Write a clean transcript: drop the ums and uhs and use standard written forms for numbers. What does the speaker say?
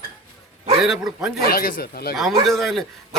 లేనప్పుడు పని చేయాలి. నా ముందే దాన్ని.